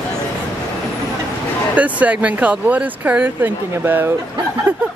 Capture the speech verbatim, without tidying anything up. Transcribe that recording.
This segment called What is Carter Thinking About?